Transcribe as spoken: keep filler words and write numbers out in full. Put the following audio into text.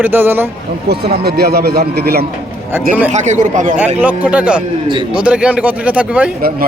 দেওয়া জানা। কোশ্চেন আপনি দেওয়া যাবে, জানতে দিলাম। একদম। যেটা থাকে করে পাবে। এক লক্ষ টাকা। দুধের গ্যারান্টি কত লিটার থাকবে ভাই? নয়।